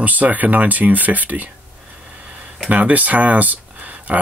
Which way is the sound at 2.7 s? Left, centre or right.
Right.